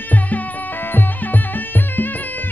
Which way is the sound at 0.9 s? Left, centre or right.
Left.